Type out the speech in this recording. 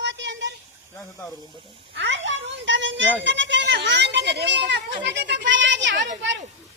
હતી અંદર. ક્યાં છે તારો રૂમ, બતાવ. આ રહ્યો રૂમ. તમે અંદર નથી આવ્યા, હા, અંદર નથી આવ્યા. પૂછો દીપકભાઈ, આજે હારું ભરું.